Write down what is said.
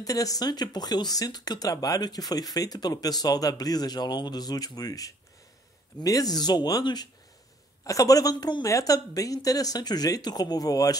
Interessante porque eu sinto que o trabalho que foi feito pelo pessoal da Blizzard ao longo dos últimos meses ou anos acabou levando para um meta bem interessante. O jeito como o Overwatch.